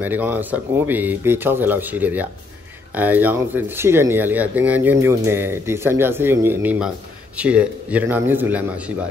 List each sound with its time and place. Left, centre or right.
0.0 s a man's voice: centre